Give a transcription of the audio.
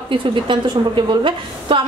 কিছু বৃত্তান্ত সম্পর্কে বলবে। তো।